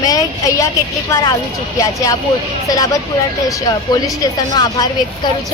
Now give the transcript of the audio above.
મેં અહીંયા કેટલીક વાર આવી ચૂક્યા છે. આ સલાબતપુરા પોલીસ સ્ટેશનનો આભાર વ્યક્ત કરું છું.